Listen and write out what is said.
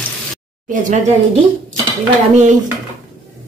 পেঁয়াজ ভাজা রেডি। এবার আমি এই